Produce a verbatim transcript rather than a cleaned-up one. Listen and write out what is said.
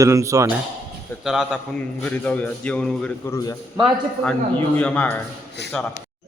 सोन्या. तर चला, आता आपण घरी जाऊया, जेवण वगैरे करूया आणि येऊया मागाय. तर चला.